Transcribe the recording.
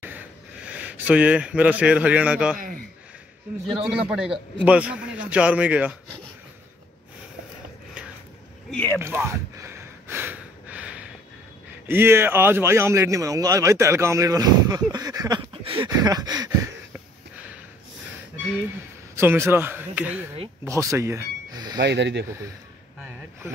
सो ये मेरा शेर हरियाणा का, ये रोकना पड़ेगा, बस 4 में गया। ये बात, ये आज भाई आमलेट नहीं बनाऊंगा, आज भाई तहलका आमलेट बनाऊंगा। सो मिश्रा बहुत सही है भाई, इधर ही देखो कोई। हाँ।